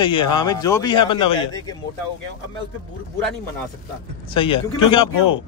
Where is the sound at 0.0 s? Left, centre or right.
Centre.